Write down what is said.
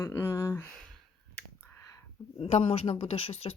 Там можна буде щось.